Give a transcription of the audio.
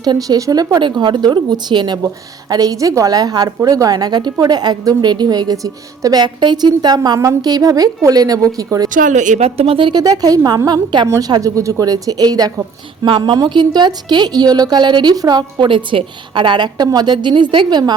অনুষ্ঠান শেষ হলে পরে ঘর দোর গুছিয়ে নেব। আর এই যে গলায় হার পরে গয়নাগাটি পরে একদম রেডি হয়ে গেছি। তবে একটাই চিন্তা, মাম্মামকে এইভাবে কোলে নেব কি করে। চলো এবার তোমাদেরকে দেখাই মাম্মাম কেমন সাজুগুজু করেছে। এই দেখো, মাম্মামও কিন্তু আজকে ইয়েলো কালারেরই ফ্রক পরেছে। আর একটা মজার জিনিস দেখবে,